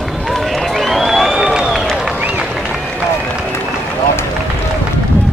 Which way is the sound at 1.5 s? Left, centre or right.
Centre.